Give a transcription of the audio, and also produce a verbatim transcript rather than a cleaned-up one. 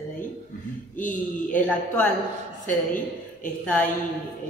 D I, Uh-huh. Y el actual C D I está ahí.